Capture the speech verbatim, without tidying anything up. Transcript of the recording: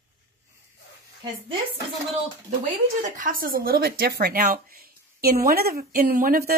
Because this is a little, the way we do the cuffs is a little bit different. Now, in one of the, in one of the